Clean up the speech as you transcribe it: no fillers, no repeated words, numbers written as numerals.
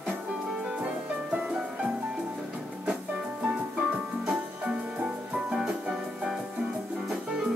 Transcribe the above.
(no speech)